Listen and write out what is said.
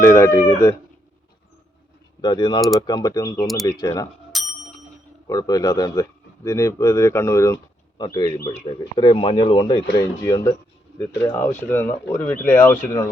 ഇതായിട്ടിരിക്കും. ഇത് അധികം നാൾ വെക്കാൻ പറ്റുമെന്ന് തോന്നുന്നില്ല. ഈ ചേന കുഴപ്പമില്ലാത്ത. ഇതിനിപ്പോൾ ഇതിൽ കണ്ണു വരും നട്ട് കഴിയുമ്പോഴത്തേക്ക്. ഇത്രയും മഞ്ഞളുമുണ്ട്, ഇത്രയും ഇഞ്ചിയുണ്ട്. ഇത് ഇത്രയും ആവശ്യത്തിന് ഒരു വീട്ടിലെ ആവശ്യത്തിനുള്ള.